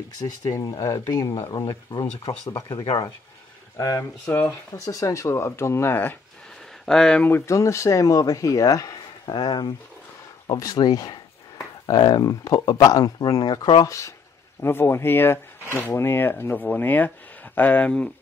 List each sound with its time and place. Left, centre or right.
0.5 s speech: left
3.7 s speech: left
6.9 s speech: centre
7.2 s speech: left
7.5 s speech: left
10.4 s speech: left
14.6 s speech: left; by 18.1 s centre